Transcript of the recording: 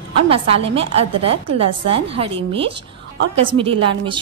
और मसाले में अदरक, लहसुन, हरी मिर्च और कश्मीरी लाल मिर्च।